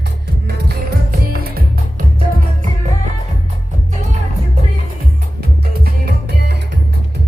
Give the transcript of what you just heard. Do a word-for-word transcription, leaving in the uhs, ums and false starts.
막힘없지. 더 묻지 마. Do what you please. 거침없게.